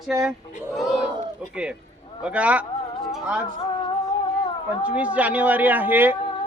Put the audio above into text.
Okay, बघा, आज 25 जानेवारी आहे.